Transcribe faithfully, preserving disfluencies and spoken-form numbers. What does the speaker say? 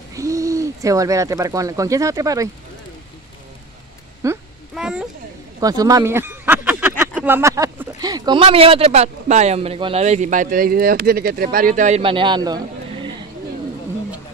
Se va a volver a trepar. ¿Con, ¿con quién se va a trepar hoy? ¿Mm? Mami. Con su mami. Mamá. Con mami se va a trepar. Vaya, hombre, con la Daisy. Vaya, Daisy tiene que trepar y usted va a ir manejando.